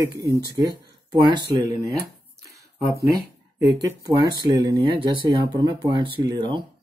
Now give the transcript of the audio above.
1 inch के points ले लेने हैं। आपने एक एक पॉइंट्स ले लेनी है। जैसे यहाँ पर मैं पॉइंट्स ही ले रहा हूँ।